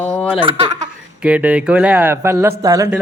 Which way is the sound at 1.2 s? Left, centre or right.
Centre.